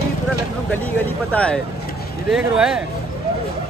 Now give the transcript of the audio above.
पूरा लखनऊ गली गली पता है, ये देख रहे हैं।